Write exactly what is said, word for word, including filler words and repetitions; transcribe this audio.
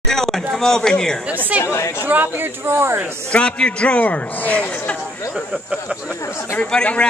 Doing? Come over here. Say, drop your drawers. Drop your drawers. Everybody.